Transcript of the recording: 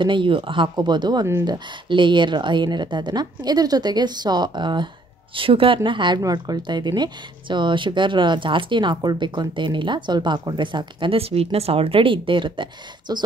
ಅದನ್ನೇ ಹಾಕ್ಕೋಬೋದು, ಒಂದು ಲೇಯರ್ ಏನಿರುತ್ತೆ ಅದನ್ನು. ಇದ್ರ ಜೊತೆಗೆ ಶುಗರ್ನ ಆ್ಯಡ್ ಮಾಡ್ಕೊಳ್ತಾ ಇದ್ದೀನಿ. ಸೊ ಶುಗರ್ ಜಾಸ್ತಿ ಏನು ಹಾಕ್ಕೊಳ್ಬೇಕು ಅಂತ ಏನಿಲ್ಲ, ಸ್ವಲ್ಪ ಹಾಕ್ಕೊಂಡ್ರೆ ಸಾಕು, ಯಾಕಂದರೆ ಸ್ವೀಟ್ನೆಸ್ ಆಲ್ರೆಡಿ ಇದ್ದೇ ಇರುತ್ತೆ. ಸೊ.